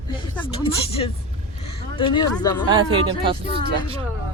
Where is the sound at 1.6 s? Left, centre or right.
Centre.